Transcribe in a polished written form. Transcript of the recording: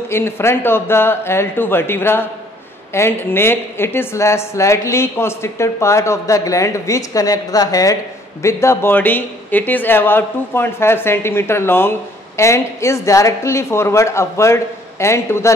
In front of the L2 vertebra and neck, it is slightly constricted part of the gland which connect the head with the body. It is about 2.5 centimeter long and is directly forward, upward and to the